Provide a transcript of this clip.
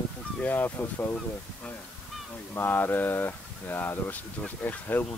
Ja, voor het vogelen. Oh ja. Oh ja. Maar ja, het was echt helemaal